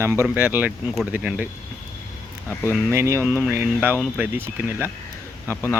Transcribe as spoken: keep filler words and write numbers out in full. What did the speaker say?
നമ്പറും പേരെല്ലാം കൊടുത്തിട്ടുണ്ട്. അപ്പോൾ ഇന്ന് ഇനി ഒന്നും ഉണ്ടാവുമെന്ന് പ്രതീക്ഷിക്കുന്നില്ല. അപ്പോൾ.